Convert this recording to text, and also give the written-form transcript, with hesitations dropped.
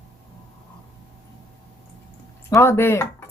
아, 네.